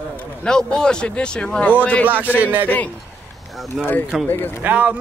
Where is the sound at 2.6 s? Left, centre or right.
Left.